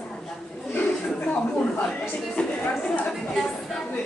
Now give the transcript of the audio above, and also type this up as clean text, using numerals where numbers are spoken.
Tämä on mun.